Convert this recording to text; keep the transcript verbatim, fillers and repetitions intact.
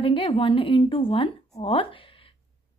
करेंगे one into one और।